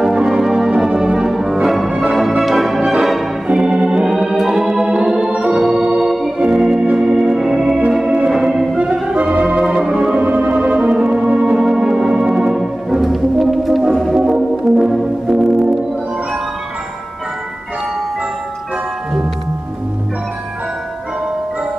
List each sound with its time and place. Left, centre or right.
0.0 s organ: centre
2.0 s music: centre
3.5 s organ: centre
4.4 s organ: centre
4.8 s organ: centre
5.7 s organ: right
8.1 s music: centre
8.4 s music: centre
8.9 s organ: centre
10.1 s organ: right
11.5 s music: centre
13.0 s music: centre
14.6 s organ: centre